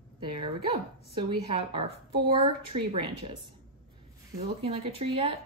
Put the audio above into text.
There we go. So we have our 4 tree branches. Is it looking like a tree yet?